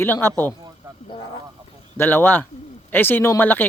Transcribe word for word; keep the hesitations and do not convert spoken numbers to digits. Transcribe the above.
Ilang apo? Dalawa. Eh, sino malaki?